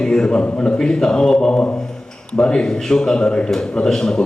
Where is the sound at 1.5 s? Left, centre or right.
Left.